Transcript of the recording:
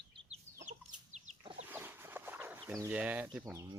เป็นแย้ที่ผม